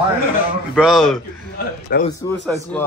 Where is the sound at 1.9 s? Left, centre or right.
Left.